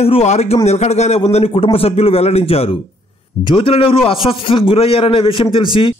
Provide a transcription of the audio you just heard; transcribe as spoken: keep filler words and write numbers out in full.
నెహ్రూ ఆరోగ్యం నిలకడగానే ఉందని కుటుంబ సభ్యులు వెల్లడించారు. జ్యోతుల నెహ్రూ అస్వస్థతకు గురయ్యారనే విషయం తెలిసి